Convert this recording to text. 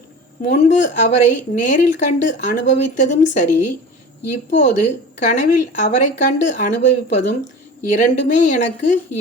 முன்பு அவரை நேரில் கண்டு அனுபவித்ததும் சரி, இப்போது கனவில் அவரை கண்டு அனுபவிப்பதும் இரண்டுமே எனக்கு.